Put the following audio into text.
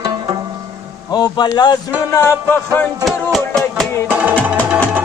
او بلا زړونه په خنجرو لګېدل.